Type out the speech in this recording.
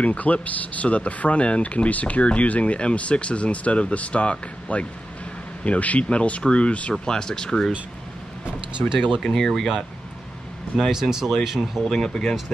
Clips so that the front end can be secured using the M6s instead of the stock, like, you know, sheet metal screws or plastic screws. So we take a look in here, we got nice insulation holding up against.